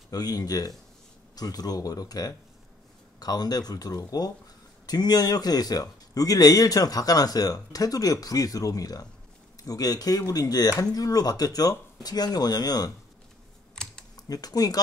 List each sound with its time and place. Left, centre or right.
0.1 s a man's voice: left
13.8 s typing: centre
14.1 s speech: left